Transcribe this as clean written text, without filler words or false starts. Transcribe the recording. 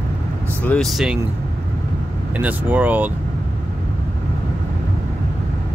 Sluicing in this world.